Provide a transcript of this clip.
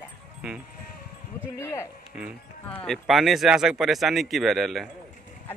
बुझलियै? ई पानी से अहाँ सबके परेशानी की भए रहल है?